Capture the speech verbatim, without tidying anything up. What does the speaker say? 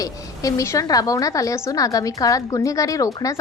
हे मिशन राबवण्यात आले असून आगामी काळात गुन्हेगारी रोखण्याचा.